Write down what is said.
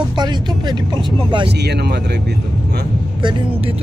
Pa rito, pwede pang sumabay. Si Ian ang madrive dito. Ha? Pwede dito.